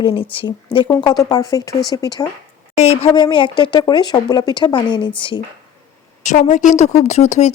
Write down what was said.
তুলে নিচ্ছি। দেখুন কত পারফেক্ট হয়েছে পিঠা। এইভাবে আমি একটা একটা করে সবগুলা পিঠা বানিয়ে নিচ্ছি। সময় কিন্তু খুব দ্রুতই।